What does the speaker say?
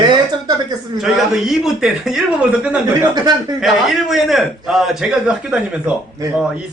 네, 좀 이따 뵙겠습니다. 저희가 그 2부 때는 1부 벌써 끝난 거예요. 1부 끝난 겁니다. 네, 1부에는 제가 그 학교 다니면서 네. 이